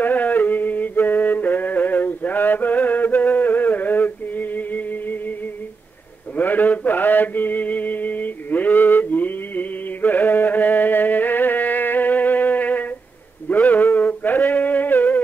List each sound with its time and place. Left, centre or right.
0.0 s yodeling: left
6.3 s mantra: left
13.7 s a sound: left